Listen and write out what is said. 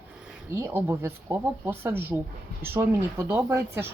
І обов'язково посаджу. І що мені подобається, що